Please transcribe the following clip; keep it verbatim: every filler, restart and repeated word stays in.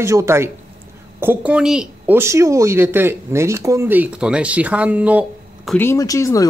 状態。ここにお塩を入れて練り込んでいくとね、市販のクリームチーズのよ